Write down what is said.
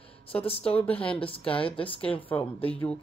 So the story behind this guy, this came from the UK.